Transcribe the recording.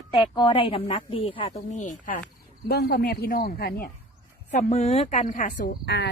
แต่ก็ได้น้ำหนักดีค่ะ ตรงนี้ค่ะ เบิ้งพ่อแม่พี่น้องค่ะเนี่ย เสมอกันค่ะสุ